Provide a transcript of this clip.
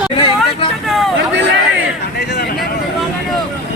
ఐక్యత.